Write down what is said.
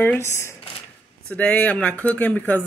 Today I'm not cooking because